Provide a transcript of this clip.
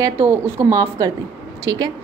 तो उसको माफ़ कर दें, ठीक है।